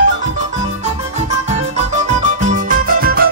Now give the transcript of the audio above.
(no speech)